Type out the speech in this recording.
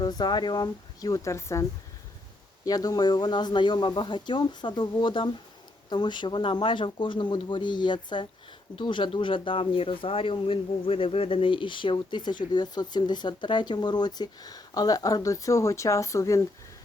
Розаріум Ютерсен. Я думаю, вона знайома багатьом садоводам, тому що вона майже в кожному дворі є. Це дуже-дуже давній розаріум. Він був виведений іще у 1973 році, але аж до цього часу він